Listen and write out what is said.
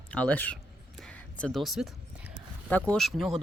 Але ж це досвід. Також в нього.